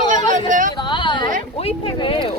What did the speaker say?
네. 오이팩을.